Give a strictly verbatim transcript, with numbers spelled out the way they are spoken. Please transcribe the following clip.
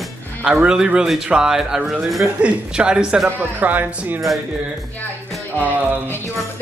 I really, really tried. I really, really tried to set up a crime scene right here. Yeah, you really did. Um, and you were.